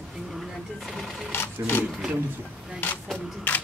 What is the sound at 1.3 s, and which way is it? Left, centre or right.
Speech, left.